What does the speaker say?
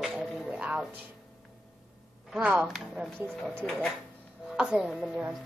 Everywhere. Ouch. Wow, you're on peaceful too. That's awesome when you're on.